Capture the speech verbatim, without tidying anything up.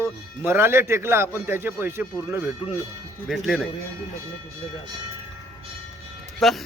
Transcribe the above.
मराले टेकला, पण त्याचे पैसे पूर्ण भेटून भेटले नाही. तर.